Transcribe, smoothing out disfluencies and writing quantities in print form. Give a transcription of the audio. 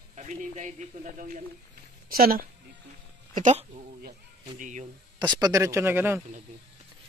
Sabi ni Inday, dito na daw yan. Sana? Dito. Ito? Oo, yan. Hindi yun. Tapos padiretso na gano'n. Dito na doon.